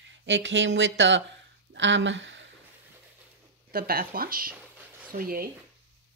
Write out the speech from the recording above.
It came with the bath wash. So yay.